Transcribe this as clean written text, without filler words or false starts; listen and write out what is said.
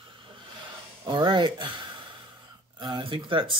All right. I think that's